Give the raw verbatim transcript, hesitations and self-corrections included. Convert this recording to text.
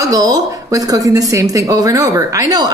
Struggle with cooking the same thing over and over. I know.